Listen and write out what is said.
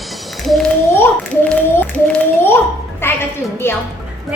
โห โห โห ใส่กระจึ๋งเดียว